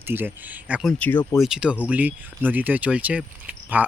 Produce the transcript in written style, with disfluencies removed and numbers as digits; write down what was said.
তীরে। এখন চিরপরিচিত হুগলি নদীতে চলছে।